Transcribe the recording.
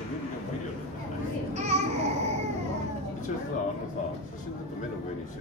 一応さ、あのさ、写真だと目の上にして。